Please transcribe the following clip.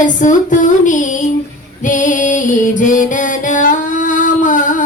సుతుని రేయి జననామా.